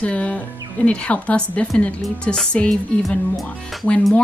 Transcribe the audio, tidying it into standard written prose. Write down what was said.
And it helped us definitely to save even more. When more